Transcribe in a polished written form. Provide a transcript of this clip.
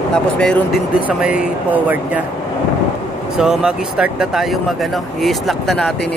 Tapos meron din dun sa may forward niya. So mag-start na tayo i-slack na natin.